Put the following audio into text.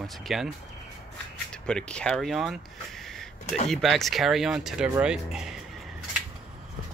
Once again, to put a carry-on, the eBags carry-on to the right.